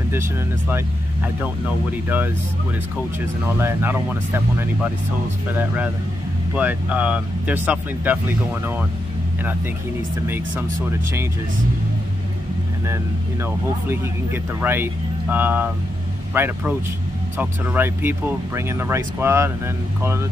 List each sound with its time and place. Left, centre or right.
0.1 s speech: centre
3.5 s speech: centre
10.2 s speech: centre
12.8 s speech: centre